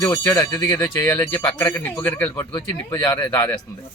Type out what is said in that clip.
వచ్చాడు, అతిథికి ఏదో చేయాలని చెప్పి అక్కడక్కడ నిప్పు గరికలు పట్టుకొచ్చి నిప్పు దారేస్తుంది.